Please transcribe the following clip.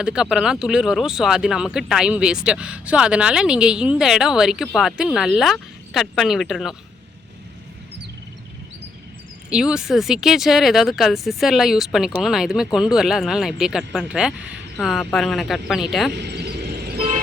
அதுக்கப்புறம் தான் துளிர் வரும். ஸோ அது நமக்கு time waste. So அதனால் நீங்கள் இந்த இடம் வரைக்கும் பார்த்து நல்லா கட் பண்ணி விட்டுறணும். யூஸ் சிக்கேச்சர் ஏதாவது சிஸ்ஸர்லாம் யூஸ் பண்ணிக்கோங்க. நான் எதுவுமே கொண்டு வரல, அதனால் நான் இப்படியே கட் பண்ணுறேன். பாருங்கள், நான் கட் பண்ணிட்டேன்.